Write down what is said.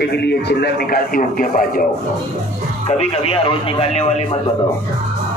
के लिए चिल्लर निकालती उनके पास जाओ। कभी कभी रोज निकालने वाले मत बताओ।